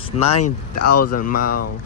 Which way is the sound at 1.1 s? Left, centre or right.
Centre.